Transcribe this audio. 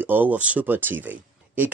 Of Super TV.